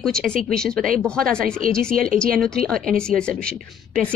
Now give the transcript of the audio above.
कुछ ऐसे इक्वेशंस बताइए बहुत आसानी से, AgCl, AgNO3 और NaCl solution.